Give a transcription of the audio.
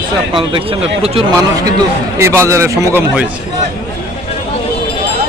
আপনারা দেখছেন প্রচুর মানুষ কিন্তু এই বাজারে সমাগম হয়েছে।